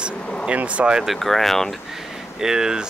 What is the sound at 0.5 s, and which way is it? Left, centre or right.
Speech, right.